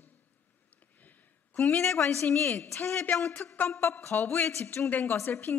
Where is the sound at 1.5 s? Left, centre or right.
Left.